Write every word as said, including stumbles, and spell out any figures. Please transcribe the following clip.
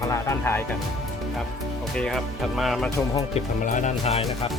ภาระด้านท้ายกันครับโอเคครับถัดมามาชมห้องเก็บสัมภาระด้านท้ายนะครับ